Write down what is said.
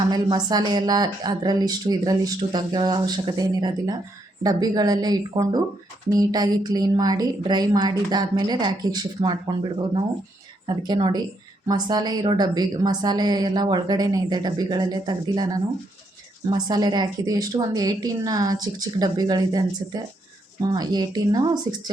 ಆಮೇಲೆ ಮಸಾಲೆ ಎಲ್ಲ ಅದರಲ್ಲಿಷ್ಟು ಇದರಲ್ಲಿಷ್ಟು ತೆಗಿಯೋ ಅವಶ್ಯಕತೆ ಏನಿರೋದಿಲ್ಲ. ಡಬ್ಬಿಗಳಲ್ಲೇ ಇಟ್ಕೊಂಡು ನೀಟಾಗಿ ಕ್ಲೀನ್ ಮಾಡಿ ಡ್ರೈ ಮಾಡಿದ್ದಾದಮೇಲೆ ರ್ಯಾಕಿಗೆ ಶಿಫ್ಟ್ ಮಾಡ್ಕೊಂಡು ಬಿಡ್ಬೋದು ನಾವು. ಅದಕ್ಕೆ ನೋಡಿ, ಮಸಾಲೆ ಇರೋ ಡಬ್ಬಿ, ಮಸಾಲೆ ಎಲ್ಲ ಒಳಗಡೆನೇ ಇದೆ, ಡಬ್ಬಿಗಳಲ್ಲೇ ತೆಗ್ದಿಲ್ಲ ನಾನು. ಮಸಾಲೆ ರ್ಯಾಕಿದು ಎಷ್ಟು ಒಂದು 18 ಚಿಕ್ಕ ಚಿಕ್ಕ ಡಬ್ಬಿಗಳಿದೆ ಅನಿಸುತ್ತೆ. 18 6.